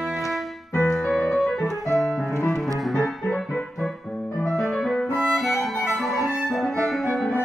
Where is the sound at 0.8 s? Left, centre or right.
Centre.